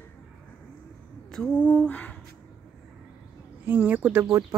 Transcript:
то и некуда будет.